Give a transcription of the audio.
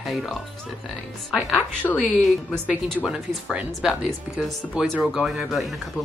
Paid off, so thanks. I actually was speaking to one of his friends about this because the boys are all going over in a couple of